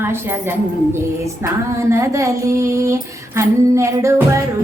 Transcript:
ಗಂಗೆ ಸ್ನಾನದಲ್ಲಿ 12 ವರುಷ.